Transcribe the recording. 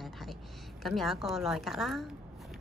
睇。咁有一個內格啦。